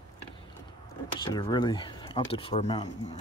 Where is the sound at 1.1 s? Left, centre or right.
Centre.